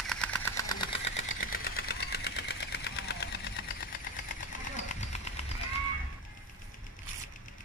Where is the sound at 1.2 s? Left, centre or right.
Left.